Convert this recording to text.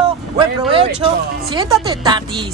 Buen provecho. Siéntate, Tatis.